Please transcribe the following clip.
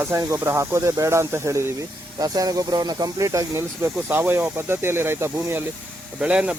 ರಾಸಾಯನಿಕ ಗೊಬ್ಬರ ಹಾಕೋದೇ ಬೇಡ ಅಂತ ಹೇಳಿದೀವಿ. ರಾಸಾಯನಿಕ ಗೊಬ್ಬರವನ್ನು ಕಂಪ್ಲೀಟ್ ಆಗಿ ನಿಲ್ಲಿಸಬೇಕು. ಸಾವಯವ ಪದ್ಧತಿಯಲ್ಲಿ ರೈತ ಭೂಮಿಯಲ್ಲಿ ಬೆಳೆಯನ್ನು.